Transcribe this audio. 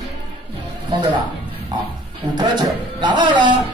空的吧？好，5颗球，然后呢？